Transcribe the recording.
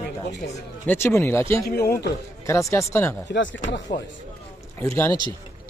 Nechi buning aka? 2014. Kraskasi qanaqa? Kraska 40%. Yurganichi?